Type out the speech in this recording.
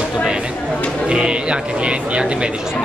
Molto bene e anche i clienti, anche i medici sono